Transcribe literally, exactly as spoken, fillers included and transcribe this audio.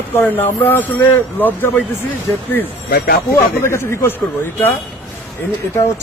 করেন না, আমরা আসলে লজ্জা পাইতেছি যে প্লিজ আপু, আপনাদের কাছে রিকোয়েস্ট করবো, এটা এটা হচ্ছে।